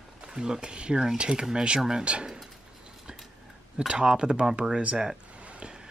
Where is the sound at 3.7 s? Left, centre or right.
Centre.